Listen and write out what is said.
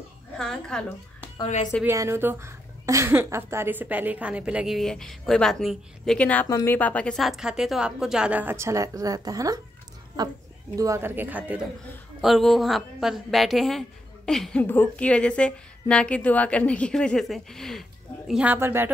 हाँ खा लो। और वैसे भी एनू तो अफ्तारी से पहले ही खाने पे लगी हुई है, कोई बात नहीं, लेकिन आप मम्मी पापा के साथ खाते तो आपको ज़्यादा अच्छा रहता है ना, आप दुआ करके खाते तो। और वो वहाँ पर बैठे हैं भूख की वजह से, ना कि दुआ करने की वजह से। यहाँ पर बैठो।